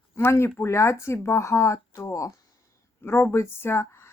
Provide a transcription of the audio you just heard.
Маніпуляцій багато. Робиться.